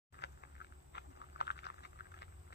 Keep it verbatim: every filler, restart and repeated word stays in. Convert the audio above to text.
(no speech)